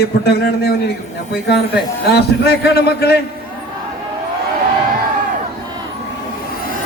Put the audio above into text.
പ്രിയപ്പെട്ടവനാണെന്ന് അവനിരിക്കും. ഞാൻ പോയി കാണട്ടെ. ലാസ്റ്റ് ട്രാക്കാണ് മക്കളെ.